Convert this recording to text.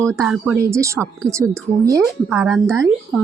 তারপরে এই যে সব কিছু ধুয়ে বারান্দায়।